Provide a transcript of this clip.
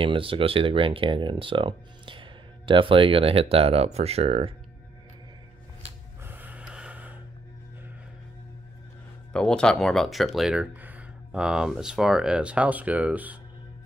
Is to go see the Grand Canyon, so definitely gonna hit that up for sure. But we'll talk more about the trip later. As far as house goes,